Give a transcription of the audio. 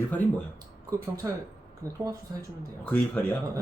18이 뭐야? 그 경찰 그냥 통합수사 해주면 돼요. 그 18이야?